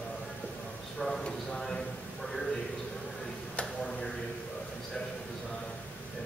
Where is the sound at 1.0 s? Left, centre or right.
Centre.